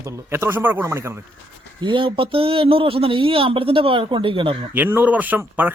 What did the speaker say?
എത്ര വർഷം പഴക്കമുണ്ട് മണിക്കിണർ? ഈ 10-800 വർഷം തന്നെ ഈ അമ്പലത്തിന്റെ പഴക്കമുണ്ട് ഈ കിണറിന്. 800 വർഷം.